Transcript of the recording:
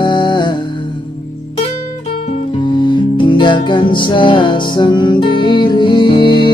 Tinggalkan saya sendiri.